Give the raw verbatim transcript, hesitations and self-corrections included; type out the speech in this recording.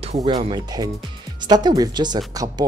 Too well in my tank. Started with just a couple.